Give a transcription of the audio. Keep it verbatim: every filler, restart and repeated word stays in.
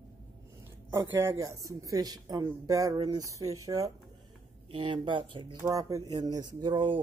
Okay, I got some fish. I'm battering this fish up and about to drop it in this good old